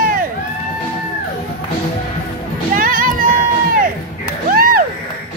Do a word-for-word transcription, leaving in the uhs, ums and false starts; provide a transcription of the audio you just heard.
Yeah, Ellie! Woo!